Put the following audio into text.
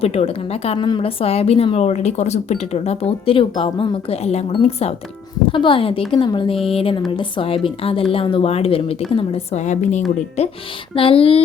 ഉപ്പിട്ട് കൊടുക്കണ്ട, കാരണം നമ്മുടെ സോയാബീൻ നമ്മൾ ഓൾറെഡി കുറച്ച് ഉപ്പിട്ടിട്ടുണ്ട്. അപ്പോൾ ഒത്തിരി ഉപ്പാകുമ്പോൾ നമുക്ക് എല്ലാം കൂടെ മിക്സ് ആവത്തില്ല. അപ്പോൾ അതിനകത്തേക്ക് നമ്മൾ നേരെ നമ്മളുടെ സോയാബീൻ അതെല്ലാം ഒന്ന് വാടി വരുമ്പോഴത്തേക്ക് നമ്മുടെ സോയാബീനെയും കൂടി ഇട്ട് നല്ല